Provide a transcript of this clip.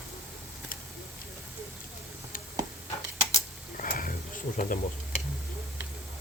아이고, 소주 한 잔 먹었어.